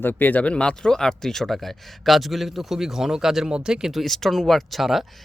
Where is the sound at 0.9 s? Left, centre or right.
Centre; by 3.9 s right.